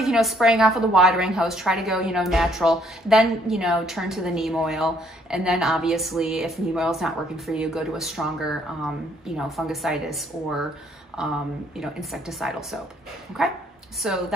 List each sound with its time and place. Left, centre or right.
0.0 s a woman's voice: centre